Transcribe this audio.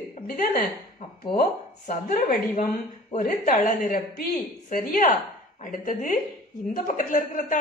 அப்படிதானே? அப்போ சதுர வடிவம் ஒரு தள நிரப்பி, சரியா? அடுத்தது இந்த பக்கத்துல இருக்கிற